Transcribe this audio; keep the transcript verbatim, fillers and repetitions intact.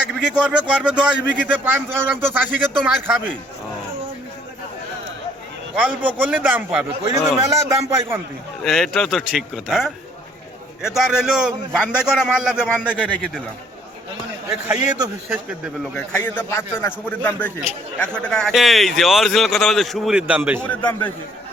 এক বিঘি করবে করবে দশ বিঘিতে পাঁচ তো চাষিকে তো মার খাবে। অল্প করলে দাম পাবে, কইলে তো মেলা দাম পাই কোনটি। এটাও তো ঠিক কথা। হ্যাঁ, এ তো আর এলো বান্দাই করা মারলা যে বান্দাই করে রেখে দিলাম, এ খাইয়ে তো শেষ করে দেবে লোকে, খাইয়ে তো পাচ্ছে না। সুপুরির দাম বেশি, একশো টাকা। এই যে অরিজিনাল কথা বলতে সুপুরির দাম বেশি, সুপুরির দাম বেশি।